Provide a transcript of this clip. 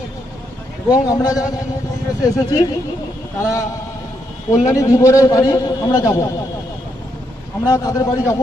এবং আমরা যারা তৃণমূল কংগ্রেসে এসেছি তারা কল্যাণী ধীবরের বাড়ি আমরা যাব, আমরা তাদের বাড়ি যাব।